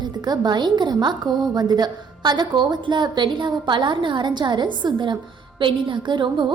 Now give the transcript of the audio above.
பயங்கரமா கோவம் வந்தது. அந்த கோவத்துல வெண்ணிலாவை பலார்னு அரைஞ்சாரு சுந்தரம். வெண்ணிலாக்கு ரொம்பவும்